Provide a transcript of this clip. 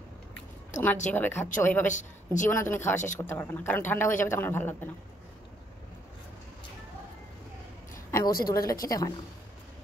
তোমার যেভাবে খাচ্ছ ওইভাবে জীবনে তুমি খাওয়া শেষ করতে পারবে না, কারণ ঠান্ডা হয়ে যাবে, তখন আর ভালো লাগবে না। আমি বলছি দুলে দুলে খেতে হয় না।